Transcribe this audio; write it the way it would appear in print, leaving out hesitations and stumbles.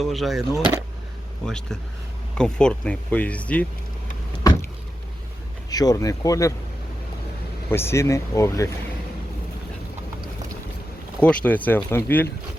Заважає, ну от, бачите, комфортний по їзді, чорний колір, постійний облік. Коштує цей автомобіль.